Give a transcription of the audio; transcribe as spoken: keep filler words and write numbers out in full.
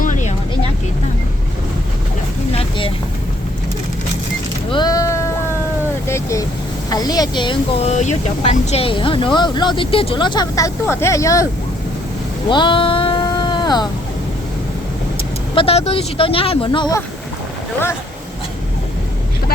Liền để nhá kỹ ta nó chị ơ đây chị hãy lia chị cô vô chỗ pan chè hả nó lo thì tiền chỗ lo sao tao tua thế à giờ wow bắt tao tôi chỉ tao nhá hai muốn nó quá. Đúng rồi.